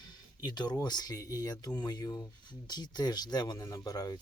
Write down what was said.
І дорослі, і я думаю, діти ж де вони набирають?